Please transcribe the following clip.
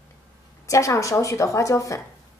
加上少许的花椒粉。